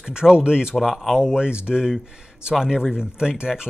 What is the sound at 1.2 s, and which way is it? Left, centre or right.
Speech, centre.